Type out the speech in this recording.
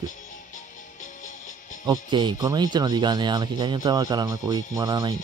オッケー。この位置のディガーね、左のタワーからの攻撃もらわない。